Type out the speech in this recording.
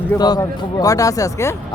তো কয়টা আছে আজকে?